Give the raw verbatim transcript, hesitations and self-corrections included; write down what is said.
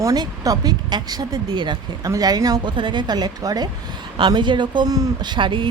অনেক টপিক একসাথে দিয়ে রাখে। আমি জানি না ও কোথা থেকে কালেক্ট করে। আমি যেরকম শাড়ি।